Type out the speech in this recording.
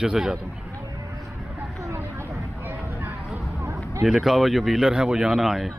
से जाता हूँ। ये लिखा हुआ जो व्हीलर है वो यहाँ ना आए।